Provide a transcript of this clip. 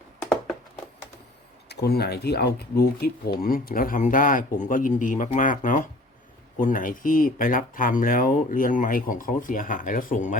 คนไหนที่เอาดูคลิปผมแล้วทำได้ผมก็ยินดีมากๆเนาะ คนไหนที่ไปรับทำแล้วเรียนไมค์ของเขาเสียหายแล้วส่งมา